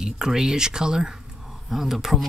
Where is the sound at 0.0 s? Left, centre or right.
Centre.